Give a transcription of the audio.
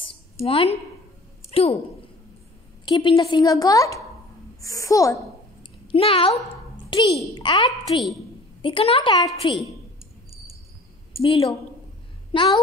1, 2. Keeping the finger guard. 4. Now 3. Add 3. We cannot add 3 below. Now.